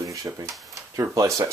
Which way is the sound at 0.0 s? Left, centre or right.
Right.